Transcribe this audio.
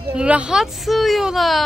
Rahat sığıyorlar.